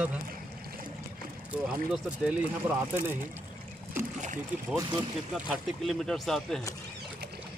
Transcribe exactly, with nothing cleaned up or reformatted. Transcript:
तो हम दोस्तों डेली यहाँ पर आते नहीं, क्योंकि बहुत दूर, कितना थर्टी किलोमीटर से आते हैं।